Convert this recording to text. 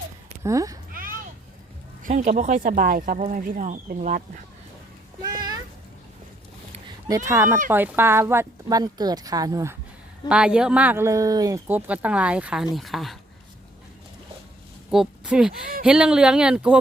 ฮะ ท่านก็บ่ค่อยสบายค่ะพ่อแม่พี่น้องเป็นหวัด ได้พามาปล่อยปลาวัดวันเกิดค่ะหนู ปลาเยอะมากเลย กบก็ตั้งหลายค่ะนี่ค่ะ กบ เห็นเหลืองๆอย่างนั้นกบ